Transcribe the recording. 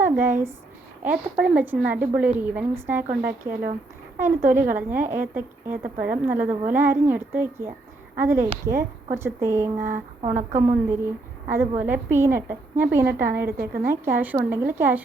Guys, ഏത്തപ്പഴം വെച്ച് ഇന്ന് അടിപൊളി ഒരു ഈവനിങ് സ്നാക്ക് ഉണ്ടാക്കിയാലോ. അതിന് തൊലി കളഞ്ഞ് ഏത്തപ്പഴം നല്ലതുപോലെ അരിഞ്ഞെടുത്ത് വയ്ക്കുക. അതിലേക്ക് കുറച്ച് തേങ്ങ, ഉണക്കമുന്തിരി, അതുപോലെ പീനട്ട്. ഞാൻ പീനട്ടാണ് എടുത്തേക്കുന്നത്. ക്യാഷു ഉണ്ടെങ്കിൽ ക്യാഷു.